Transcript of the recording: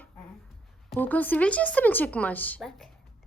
Hulk'un sivilcesi mi çıkmış? Bak.